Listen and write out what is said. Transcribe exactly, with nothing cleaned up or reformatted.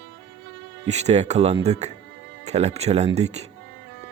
İşte yakalandık, kelepçelendik.